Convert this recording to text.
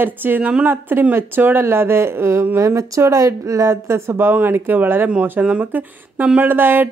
വിചാരിച്ച് നമ്മൾ അത്രയും മെച്ചോർഡല്ലാത്ത സ്വഭാവം കാണിക്കുക വളരെ മോശം. നമുക്ക് നമ്മളുടേതായ.